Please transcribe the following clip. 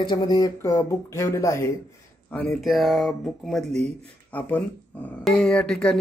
याच्यामध्ये एक बुक ठेवलेलं आहे आणि त्या बुकमधली आपण या ठिकाणी.